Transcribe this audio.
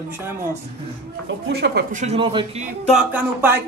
O bichão é monstro. Então puxa, pai, puxa de novo aqui. Toca no pai.